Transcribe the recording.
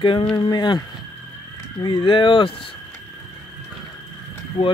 Kemi mian videos.